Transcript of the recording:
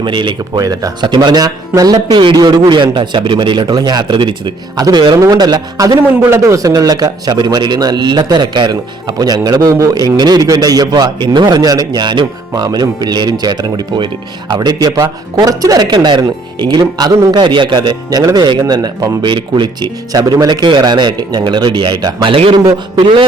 ശബരിമലയിലേക്ക് പോയതട്ടാ. സത്യം പറഞ്ഞാൽ നല്ല പേടിയോട് കൂടിയാണ് ട്ടാ ശബരിമലയിലോട്ടുള്ള യാത്ര തിരിച്ചത്. അത് വേറൊന്നും കൊണ്ടല്ല, അതിനു മുൻപുള്ള ദിവസങ്ങളിലൊക്കെ ശബരിമലയിൽ നല്ല തിരക്കായിരുന്നു. അപ്പോൾ ഞങ്ങൾ പോകുമ്പോൾ എങ്ങനെയിരിക്കും എന്റെ അയ്യപ്പ എന്ന് പറഞ്ഞാണ് ഞാനും മാമനും പിള്ളേരും ചേട്ടനും കൂടി പോയത്. അവിടെ എത്തിയപ്പോൾ കുറച്ച് തിരക്കുണ്ടായിരുന്നു. എങ്കിലും അതൊന്നും കാര്യാക്കാതെ ഞങ്ങൾ വേഗം തന്നെ പമ്പയിൽ കുളിച്ച് ശബരിമല കയറാനായിട്ട് ഞങ്ങൾ റെഡിയായിട്ടാ. മല കയറുമ്പോൾ പിള്ളേർ